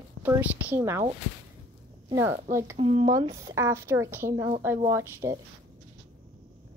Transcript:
First came out. No, like months after it came out, I watched it.